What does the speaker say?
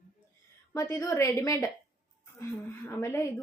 ಮತ್ತು ಇದು ರೆಡಿಮೇಡ್. ಆಮೇಲೆ ಇದು.